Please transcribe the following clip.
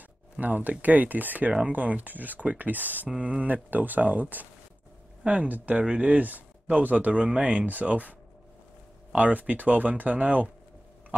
Now the gate is here. I'm going to just quickly snip those out. And there it is. Those are the remains of RFP12 and 10L.